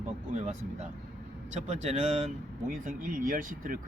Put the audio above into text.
한번 꾸며봤습니다. 첫 번째는 무인성 1, 2열 시트를.